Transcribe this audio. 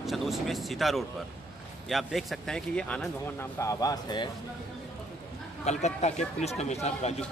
चंदौसी में सीता रोड पर। ये आप देख सकते हैं कि ये आनंद भवन नाम का आवास है कलकत्ता के पुलिस कमिश्नर राजू।